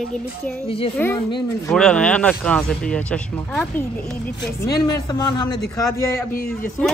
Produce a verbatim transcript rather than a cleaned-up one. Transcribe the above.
ये सामान main main गुड़िया ने ऐनक कहाँ से लिया चश्मा? आप ही। मेन मेन सामान हमने दिखा दिया है। अभी ये सूट।